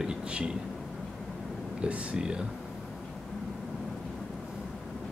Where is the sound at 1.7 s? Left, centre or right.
Right.